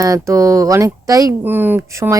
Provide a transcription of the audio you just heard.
তো অনেকটাই সময়।